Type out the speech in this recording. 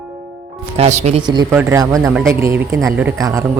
Kashmiri chilli powder ആകുമ്പോൾ നമ്മളുടെ ഗ്രേവിക്ക് നല്ലൊരു കളറും.